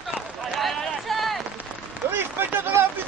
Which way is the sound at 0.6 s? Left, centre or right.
Centre.